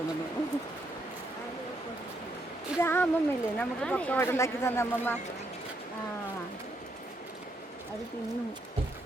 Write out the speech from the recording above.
തോന്നുന്നു. ഇത് ആ അമ്മമ്മയില്ലേ നമുക്ക് പക്കവട ഉണ്ടാക്കി തന്ന അമ്മമ്മ? ആ, അത് തിന്നു.